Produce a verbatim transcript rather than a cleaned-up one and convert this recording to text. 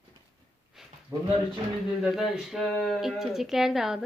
Bunlar için Lidl'de de işte İçecekler de aldık.